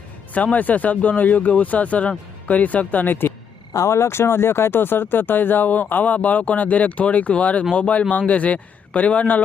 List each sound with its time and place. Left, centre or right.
0.3 s speech: left
3.8 s speech: left